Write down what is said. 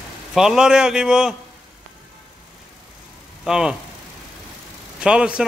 Farlar yak İbo. Tamam. Çalışsın.